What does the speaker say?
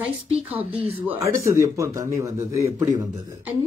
I speak out these words. அடுத்தது எப்போ தண்ணி வந்தது, எப்படி வந்தது? And